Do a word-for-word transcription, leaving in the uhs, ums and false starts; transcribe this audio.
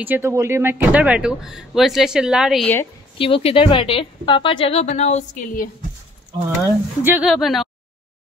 नीचे तो बोल रही है मैं किधर बैठूं, वो इसलिए चिल्ला रही है कि वो किधर बैठे। पापा जगह बनाओ उसके लिए, हाँ। जगह बनाओ।